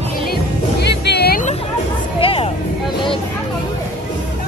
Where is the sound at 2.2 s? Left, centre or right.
Centre.